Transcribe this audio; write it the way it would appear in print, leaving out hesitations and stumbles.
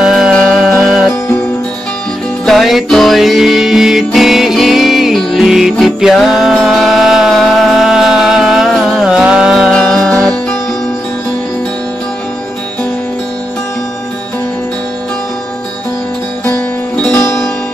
Daytoy ti ili ti Piat.